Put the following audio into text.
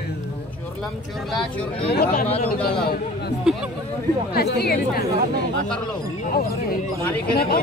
Churlam churla churlu.